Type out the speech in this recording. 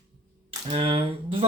Dwa.